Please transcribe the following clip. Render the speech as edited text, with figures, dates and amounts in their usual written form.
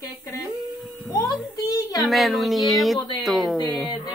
¿Qué crees? Un día me lo llevo de